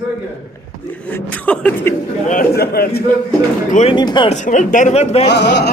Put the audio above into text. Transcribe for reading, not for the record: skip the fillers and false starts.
कोई नहीं, बैठ जा, डर मत, बैठ।